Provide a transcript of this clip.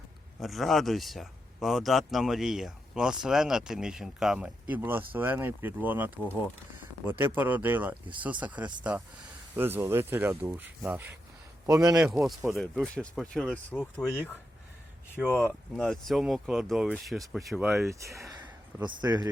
Радуйся, благодатна Марія, благословенна ти між жінками і благословений плід лона Твого, бо Ти породила Ісуса Христа, Визволителя душ наших. Пом'яни, Господи, душі спочилих слуг Твоїх, що на цьому кладовищі спочивають, прости гріхи.